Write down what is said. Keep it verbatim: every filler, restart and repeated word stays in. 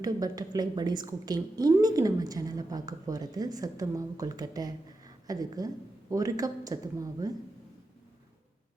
To butterfly buddies cooking. இன்றைக்கி நம்ம சேனலில் பார்க்க போகிறது சத்து மாவு கொழுக்கட்டை. அதுக்கு ஒரு கப் சத்து மாவு.